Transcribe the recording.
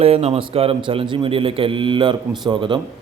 നമസ്കാരം. ചലഞ്ച് മീഡിയയിലേക്ക് എല്ലാവർക്കും സ്വാഗതം.